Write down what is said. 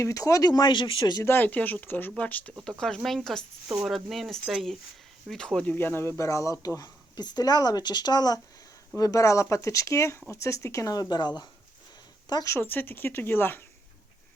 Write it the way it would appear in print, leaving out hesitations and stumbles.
Відходів майже все, з'їдають, я ж от кажу, бачите, отака жменька з того роднини, з тієї відходів я навибирала. Ото підстеляла, вичищала, вибирала патички, оце стільки навибирала. Так що оце такі то діла.